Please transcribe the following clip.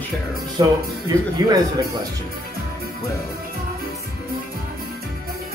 Share. So you answer the question. Well.